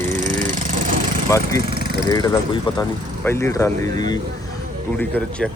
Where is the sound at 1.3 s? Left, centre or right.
Centre.